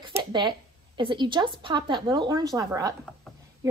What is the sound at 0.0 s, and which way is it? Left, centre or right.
A woman's voice, centre.